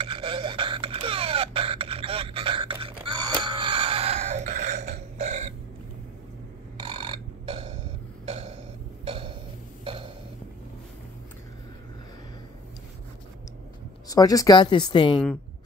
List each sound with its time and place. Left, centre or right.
0.0 s a sound: centre
5.2 s burping: centre
6.8 s burping: centre
14.0 s speech: centre